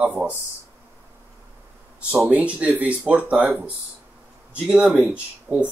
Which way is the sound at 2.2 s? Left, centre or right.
Centre.